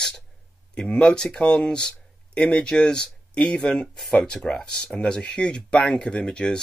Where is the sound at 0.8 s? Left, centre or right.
Centre.